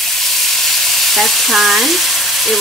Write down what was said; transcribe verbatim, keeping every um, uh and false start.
That's time. It